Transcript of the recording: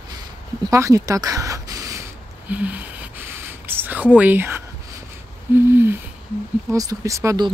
Пахнет так с хвоей. Воздух бесподобный.